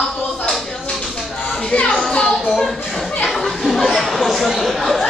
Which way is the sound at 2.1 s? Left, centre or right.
Centre.